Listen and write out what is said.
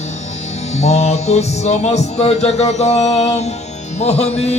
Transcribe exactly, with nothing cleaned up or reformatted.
मातुः समस्त जगतां महनी.